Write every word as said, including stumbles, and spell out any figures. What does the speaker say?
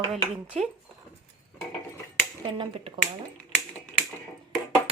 వెలిగించి పెన్నం పెట్టుకోవాలి.